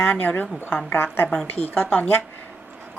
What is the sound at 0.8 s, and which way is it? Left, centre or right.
Speech, left.